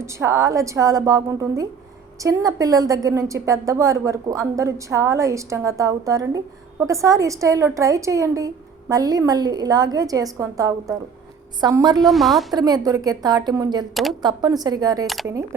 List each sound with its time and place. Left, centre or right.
0.0 s a woman's voice: centre
11.9 s a woman's voice: centre
12.5 s a woman's voice: centre
13.9 s a woman's voice: centre
14.2 s a woman's voice: centre
15.0 s a woman's voice: centre